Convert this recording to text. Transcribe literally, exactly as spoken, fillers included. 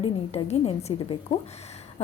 ನೀಟಾಗಿ ನೆನೆಸಿಡಬೇಕು.